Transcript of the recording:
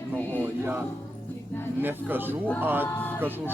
Я не скажу, а скажу.